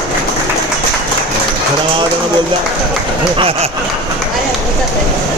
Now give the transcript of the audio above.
શરમ આવે તમે બોલતા.